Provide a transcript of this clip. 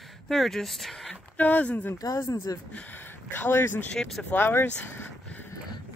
There are just dozens and dozens of colors and shapes of flowers.